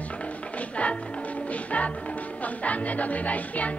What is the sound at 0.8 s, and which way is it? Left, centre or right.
Speech, left.